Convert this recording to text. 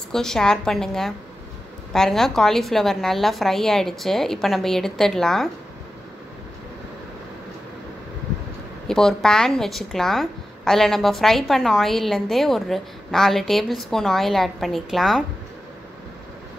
Share பண்ணுங்கள். பாருங்கள், cauliflower நல்லா ஃப்ரை ஆகிடுச்சு. இப்போ நம்ம எடுத்துடலாம். இப்போ ஒரு பேன் வச்சுக்கலாம். அதில் நம்ம ஃப்ரை பண்ண ஆயிலேருந்தே ஒரு 4 table spoon oil add பண்ணிக்கலாம்.